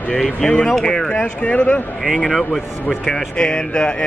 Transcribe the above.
Dave, you and Karen. Hanging out with Cache Canada? Hanging out with Cache Canada.